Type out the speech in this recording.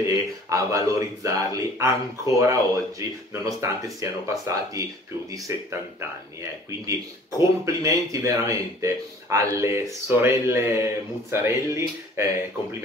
E a valorizzarli ancora oggi, nonostante siano passati più di 70 anni. Quindi complimenti veramente alle sorelle Muzzarelli, complimenti.